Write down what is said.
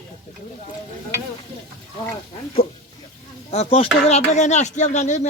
কষ্ট করে আপনাকে এনে আসতে আপনার।